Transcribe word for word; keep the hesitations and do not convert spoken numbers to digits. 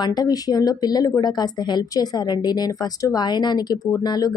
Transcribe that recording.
వంట విషయంలో పిల్లలు కూడా కాస్త హెల్ప్ చేశారండి. నేను ఫస్ట్ వాయనానికి పూర్ణాలు.